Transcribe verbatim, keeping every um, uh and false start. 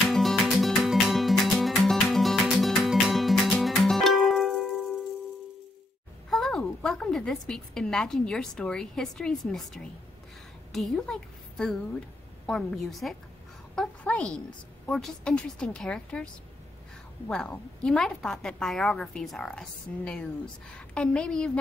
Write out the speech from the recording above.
Hello, welcome to this week's Imagine Your Story, History's Mystery. Do you like food or music or planes or just interesting characters? Well, you might have thought that biographies are a snooze, and maybe you've